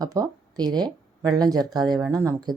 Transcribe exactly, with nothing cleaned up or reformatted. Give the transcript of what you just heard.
അപ്പോൾ തീരെ വെള്ളം ചേർക്കാതെ വേണം നമുക്കിത്.